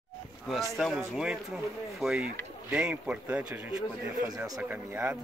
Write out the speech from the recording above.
Gostamos muito, foi bem importante a gente poder fazer essa caminhada.